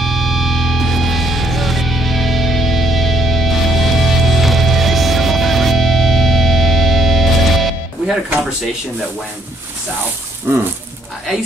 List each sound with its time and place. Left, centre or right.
0.0 s music: centre
10.5 s speech: right